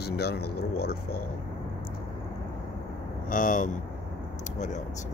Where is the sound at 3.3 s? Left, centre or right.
Left.